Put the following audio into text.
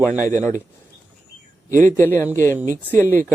ಬಣ್ಣ ಇದೆ ನೋಡಿ. ಈ ರೀತಿಯಲ್ಲಿ ನಮಗೆ ಮಿಕ್ಸಿಯಲ್ಲಿ.